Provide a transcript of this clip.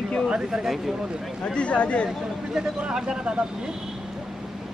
Thank you. आधी आधी. पीछे से थोड़ा हट जाना दादा, प्लीज।